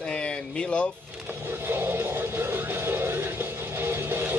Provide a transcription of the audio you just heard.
And Meatloaf.